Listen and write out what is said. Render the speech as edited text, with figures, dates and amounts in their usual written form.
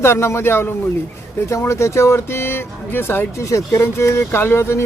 धरणामध्ये अवलंबून आहे. त्याच्यामुळे त्याच्यावरती जे साईडचे शेतकऱ्यांचे कालव्याचं.